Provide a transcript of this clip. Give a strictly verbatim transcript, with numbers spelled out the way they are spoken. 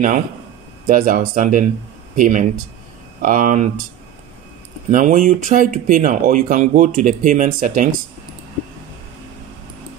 Now, that's the outstanding payment. And now when you try to pay now, or you can go to the payment settings.